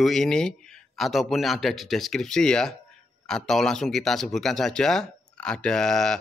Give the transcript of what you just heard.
Ini ataupun ada di deskripsi ya, atau langsung kita sebutkan saja, ada.